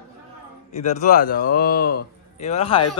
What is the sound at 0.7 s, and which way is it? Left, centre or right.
Speech, left.